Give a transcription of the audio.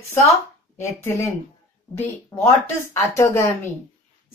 Of ethylene. B. What is autogamy?